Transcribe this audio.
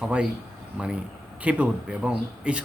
সবাই মানে খেপে উঠবে এবং এই।